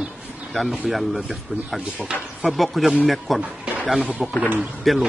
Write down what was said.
Yàlla na ko Yàlla def ba ñu àgg foofu. Fa Bokk Jom nekkoon, yàlla na fa Bokk Jom delloo.